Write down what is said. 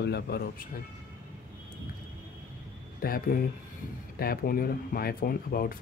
Developer option. Tap on your My Phone about.